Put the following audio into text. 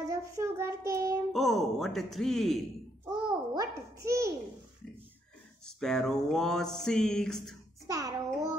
Of sugar came. Oh, what a thrill! Oh, what a thrill! Sparrow was sixth. Sparrow.